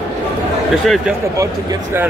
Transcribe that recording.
The show is just about to get started.